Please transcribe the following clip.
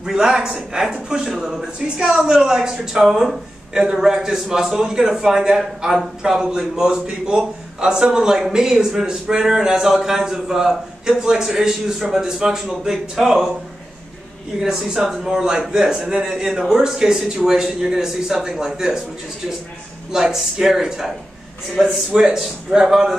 Relaxing. I have to push it a little bit. So he's got a little extra tone in the rectus muscle. You're going to find that on probably most people. Someone like me who's been a sprinter and has all kinds of hip flexor issues from a dysfunctional big toe, you're going to see something more like this. And then in the worst case situation, you're going to see something like this, which is just like scary tight. So let's switch. Grab onto